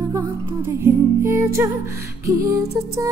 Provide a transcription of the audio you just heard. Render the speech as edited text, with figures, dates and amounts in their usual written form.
ことで指中傷つ。